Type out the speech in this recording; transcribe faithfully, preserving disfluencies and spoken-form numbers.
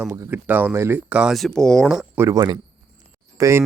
നമുക്ക് കിട്ടാവുന്നതിൽ കാശ് പോണ ഒരു പണി. പെയിൻറ്.